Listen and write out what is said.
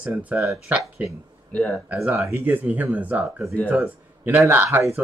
Listen to Trap King. Yeah. As well. He gives me him as well because he talks, you know, like how he talks.